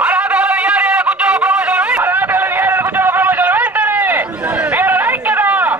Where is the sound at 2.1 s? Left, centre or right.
Right.